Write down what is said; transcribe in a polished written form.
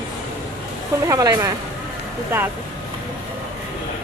คุณไปทำอะไรมา ดูตาสิ